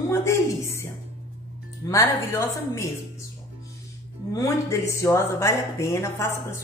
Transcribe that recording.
Uma delícia. Maravilhosa mesmo, pessoal. Muito deliciosa, vale a pena. Faça para sua.